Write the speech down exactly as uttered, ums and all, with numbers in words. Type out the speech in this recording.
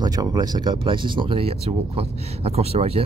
No trouble police, they go places. Not ready yet to walk across the road yet.